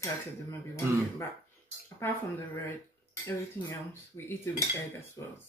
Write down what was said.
Started, they might be wondering, but apart from the red, everything else we eat it with egg as well.